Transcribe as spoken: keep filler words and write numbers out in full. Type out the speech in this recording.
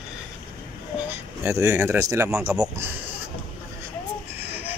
Ito yung entrance nila, mga kabok.